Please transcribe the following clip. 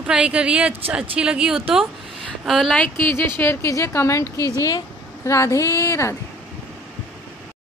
Try करिए, अच्छी लगी हो तो लाइक कीजिए, शेयर कीजिए, कमेंट कीजिए। राधे राधे।